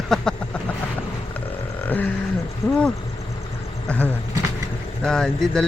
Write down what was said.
Oh. Hindi dali.